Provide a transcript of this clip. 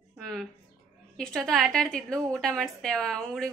ಇಷ್ಟೊತ್ತು ಆಟ ಆಡ್ತಿದ್ಲು, ಊಟ ಮಾಡಿಸ್ದೆ ಅವಳಿಗೆ.